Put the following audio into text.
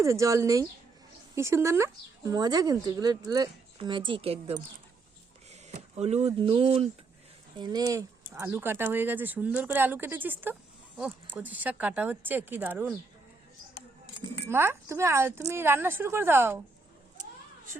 জল নেই, কি সুন্দর না, মজা কিন্তু এগুলো ম্যাজিক একদম। হলুদ নুন এনে আলু কাটা হয়ে গেছে, সুন্দর করে আলু কেটেছিস তো। ও কচুর শাক কাটা হচ্ছে, কি দারুণ। মা তুমি রান্না শুরু করে দাও।